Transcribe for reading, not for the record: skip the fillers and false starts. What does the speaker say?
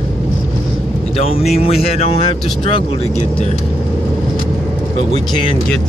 It don't mean we don't have to struggle to get there, but we can get